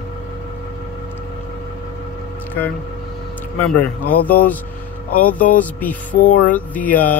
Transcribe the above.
Okay. Remember, all those before the